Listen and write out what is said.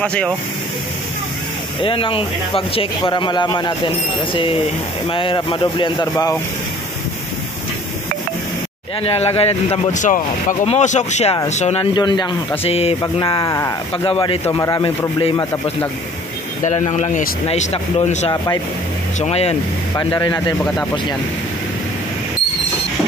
Kasi oh. Ayan ang pag-check para malaman natin kasi mahirap madoble ang trabaho. Ayan, nilalagay natin tambutso. Pag umusok siya, so nandun lang kasi pag paggawa dito maraming problema tapos nagdala ng langis, na-stuck doon sa pipe. So ngayon, pandarin natin pagkatapos niyan.